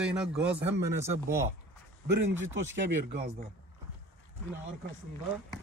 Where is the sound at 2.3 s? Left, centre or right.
Right.